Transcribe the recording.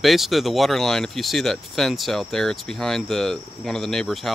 Basically, the water line, if you see that fence out there, it's behind one of the neighbor's houses.